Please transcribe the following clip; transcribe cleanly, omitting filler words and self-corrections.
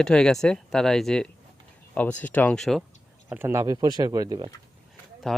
হয়ে গেছে, তারা এই যে অবশিষ্ট অংশ অর্থাৎ নাভি পরিষ্কার করে দেবেন। তাহলে।